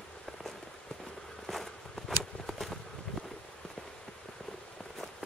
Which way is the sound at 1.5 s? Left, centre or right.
Centre.